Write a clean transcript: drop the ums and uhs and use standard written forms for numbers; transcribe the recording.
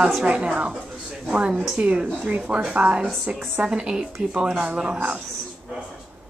House right now. 1, 2, 3, 4, 5, 6, 7, 8 people in our little house.